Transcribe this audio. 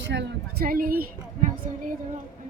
చలి నాకు.